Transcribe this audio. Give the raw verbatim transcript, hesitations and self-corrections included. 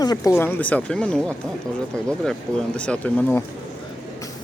Вже половина десятої минула, та, то вже так добре, як половина десятої минула.